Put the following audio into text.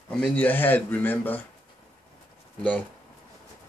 I'm in your head, remember? No.